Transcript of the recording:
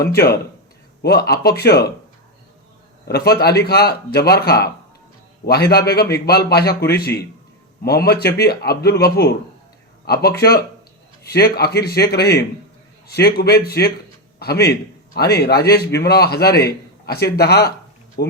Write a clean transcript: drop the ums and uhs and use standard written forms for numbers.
Puncture व अपक्ष रफत अली खा जबार खा, वाहिदा बेगम इक्बाल पाशा कुरेशी, मोहम्मद शफी अब्दुल गफूर, अपक्ष शेख अखिल शेख रहीम, शेख उबेद शेख हमीद आणि राजेश भीमराव हजारे असे 10.